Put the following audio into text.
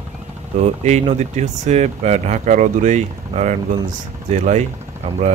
তো এই নদীটি হচ্ছে ঢাকার অদূরেই নারায়ণগঞ্জ জেলায়। আমরা